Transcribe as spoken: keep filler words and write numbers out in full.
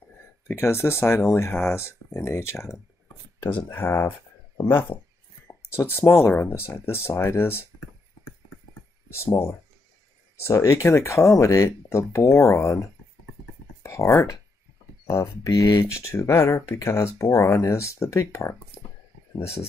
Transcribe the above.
because this side only has an H atom, doesn't have a methyl. So it's smaller on this side. This side is smaller. So it can accommodate the boron part of B H two better because boron is the big part. And this is